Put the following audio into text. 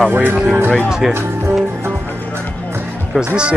Are working right here because this.